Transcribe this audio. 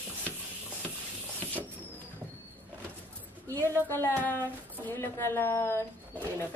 Yellow colour, yellow colour, yellow.